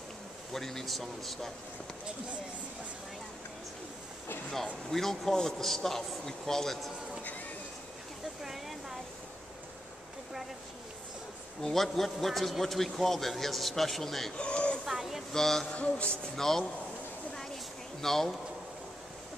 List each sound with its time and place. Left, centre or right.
0.5 s a man's voice: centre
4.9 s speech: centre
8.4 s a sound: centre
11.6 s a man's voice: centre
14.3 s a sound: left
14.9 s a sound: centre
15.3 s speech: centre
15.7 s a man's voice: left
16.3 s speech: centre
18.0 s a man's voice: centre